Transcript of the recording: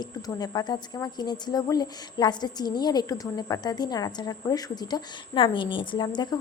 একটু ধনেপাতা আজকে আমার কিনেছিল বলে লাস্টে চিনি আর একটু ধনেপাতা দিয়ে নাড়াচাড়া করে সুজিটা নামিয়ে নিয়েছিলাম। দেখো।